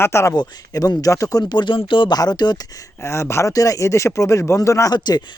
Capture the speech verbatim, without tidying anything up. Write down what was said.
তাড়াবো এবং যতক্ষণ পর্যন্ত ভারতীয় ভারতেরা এদেশে প্রবেশ বন্ধ না হচ্ছে।